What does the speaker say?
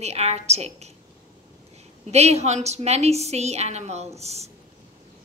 The Arctic. They hunt many sea animals.